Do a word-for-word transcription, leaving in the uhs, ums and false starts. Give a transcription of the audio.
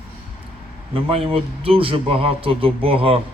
Ми маємо дуже багато до Бога.